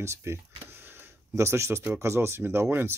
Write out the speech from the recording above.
Принципе, достаточно оказался ими доволен.